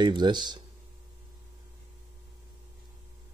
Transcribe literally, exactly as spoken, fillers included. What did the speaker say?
Save this.